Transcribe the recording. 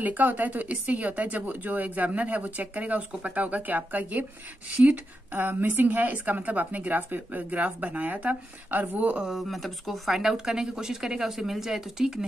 लिखा होता है तो इससे ये होता है जब जो एग्जामिनर है वो चेक करेगा उसको पता होगा कि आपका ये शीट मिसिंग है, इसका मतलब आपने ग्राफ बनाया था, और वो मतलब उसको फाइंड आउट करने की कोशिश करेगा, उसे मिल जाए तो ठीक,